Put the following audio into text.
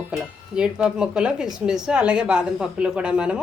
జీడిపప్పు ముక్కలు, కిస్మిస్, అలాగే బాదం పప్పులు కూడా మనము.